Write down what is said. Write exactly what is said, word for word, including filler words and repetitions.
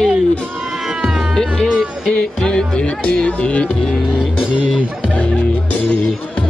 Eh, eh, eh, eh, eh, eh, eh, eh, eh, eh.